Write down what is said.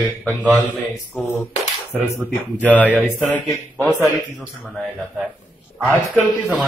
बंगाल में इसको सरस्वती पूजा या इस तरह के बहुत सारी चीजों से मनाया जाता है। आजकल के जमाने।